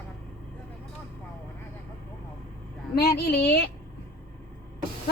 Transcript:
แม่นอีหลี